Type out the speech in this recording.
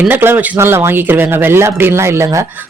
என்ன கலர் வச்சிருந்தாலும் நான் வாங்கிக்கிருவேங்க. வெள்ளை அப்படின்லாம் இல்லைங்க.